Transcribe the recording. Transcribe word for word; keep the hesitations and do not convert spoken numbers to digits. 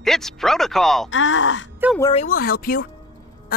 It's protocol. Ah. Don't worry, we'll help you.